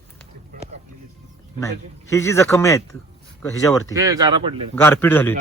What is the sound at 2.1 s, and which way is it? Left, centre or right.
Speech, centre.